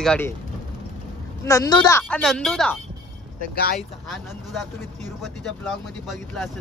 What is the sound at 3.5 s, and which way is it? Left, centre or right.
Speech, left.